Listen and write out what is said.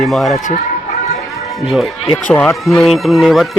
મહારાજ છે. જો 108ની તમને વાત.